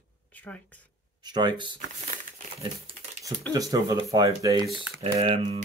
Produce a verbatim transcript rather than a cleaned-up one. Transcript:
Strikes. Strikes. It took just over the five days. Um,